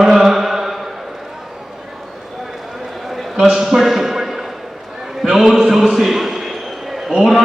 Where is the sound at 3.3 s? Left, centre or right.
Right.